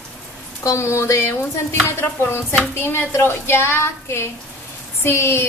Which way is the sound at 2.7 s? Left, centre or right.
Left.